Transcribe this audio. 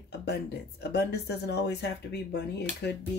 Abundance. Abundance doesn't always have to be money. It could be